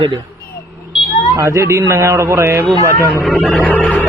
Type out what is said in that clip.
ചെടിയാ. ആ ചെടി ഉണ്ടെങ്കിൽ അവിടെ കുറേ പൂമ്പാറ്റ വന്നു.